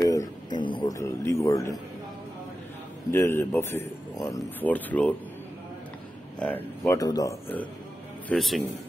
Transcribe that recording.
Here in Hotel The Golden, there is a buffet on fourth floor and what are the facing.